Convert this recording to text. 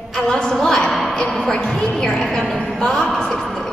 I lost a lot, and before I came here, I found a box. It